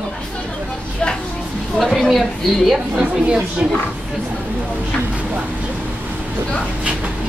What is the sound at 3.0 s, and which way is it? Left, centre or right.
Speech, centre.